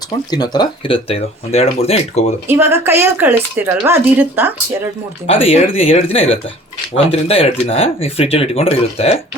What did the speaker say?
ತಿನ್ನೋ ಥರ ಇರುತ್ತೆ ಇದು. ಒಂದು 2-3 ದಿನ ಇಟ್ಕೋಬೋದು. ಇವಾಗ ಕೈಯಲ್ಲಿ ಕಳಿಸ್ತೀರಲ್ವಾ, ಅದಿರುತ್ತಾ 2-3 ದಿನ? ಅದೇ 2 ದಿನ ಇರುತ್ತೆ. 1ರಿಂದ 2 ದಿನ ನೀವು ಫ್ರಿಜ್ಜಲ್ಲಿ ಇಟ್ಕೊಂಡ್ರೆ ಇರುತ್ತೆ.